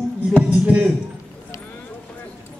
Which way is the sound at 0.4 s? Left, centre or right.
Right.